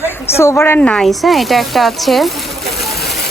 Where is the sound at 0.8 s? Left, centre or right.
Centre.